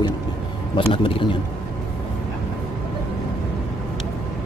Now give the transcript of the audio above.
Yan. Basta natin madikitan yan.